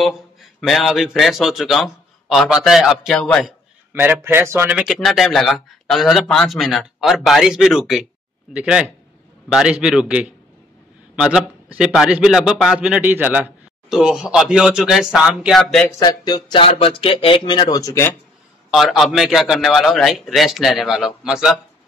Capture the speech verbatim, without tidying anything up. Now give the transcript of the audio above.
तो मैं अभी फ्रेश हो चुका हूँ और पता है अब क्या हुआ है, मेरे फ्रेश होने में कितना टाइम लगा, ज़्यादा से ज़्यादा पाँच मिनट, और बारिश भी रुक गई। दिख रहा है बारिश भी रुक गई, मतलब सिर्फ बारिश भी लगभग पाँच मिनट ही चला। तो अभी हो चुका है शाम के, आप देख सकते हो चार बज के एक मिनट हो चुके हैं। और अब मैं क्या करने वाला हूँ भाई, रेस्ट लेने वाला हूँ। मतलब।